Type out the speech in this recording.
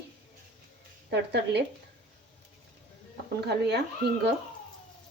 तडतडलेत. आपण घालूया हिंग.